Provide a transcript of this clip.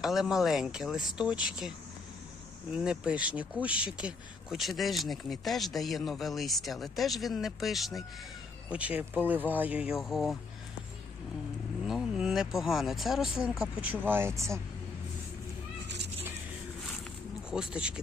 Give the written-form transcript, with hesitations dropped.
Але маленькі листочки, не пишні кущики. Кучедижник мій теж дає нове листя, але теж він не пишний, хоч я й поливаю його. Ну, непогано ця рослинка почувається. Ну, хосточки.